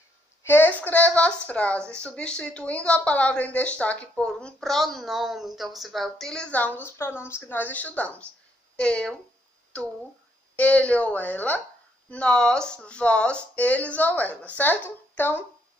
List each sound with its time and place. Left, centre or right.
0.4 s speech: left; by 6.5 s centre
6.5 s a woman's voice: left
7.0 s a woman's voice: left
12.1 s a woman's voice: centre; by 15.4 s left